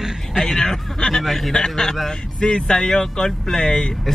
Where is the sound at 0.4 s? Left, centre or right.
Centre.